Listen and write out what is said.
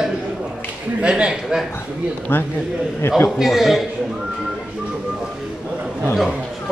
Dai, dai, dai. Ma è più corto. Allora.